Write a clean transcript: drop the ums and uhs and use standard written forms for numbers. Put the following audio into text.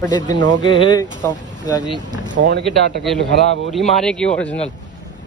बड़े दिन हो गए हैं तो फोन की डाटा केबल खराब हो रही मारे की ओरिजिनल।